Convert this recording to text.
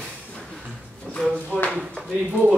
So it's very, very.